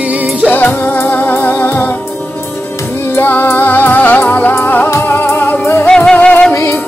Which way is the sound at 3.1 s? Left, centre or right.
Left.